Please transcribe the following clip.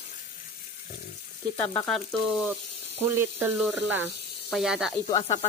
Kita bakar tu kulit telur lah, supaya ada itu asap.